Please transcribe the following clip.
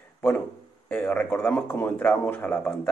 Bueno, recordamos cómo entrábamos a la pantalla.